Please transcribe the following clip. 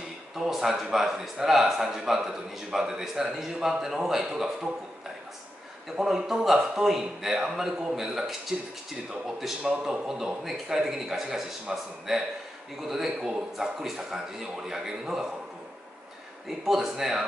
と30番糸でしたら、30番手と20番手でしたら、20番手の方が糸が太くなります。でこの糸が太いんで、あんまりこう目面きっちりときっちりと折ってしまうと、今度ね、機械的にガシガシしますんで、いうことでこうざっくりした感じに折り上げるのがこの部分で、一方ですね、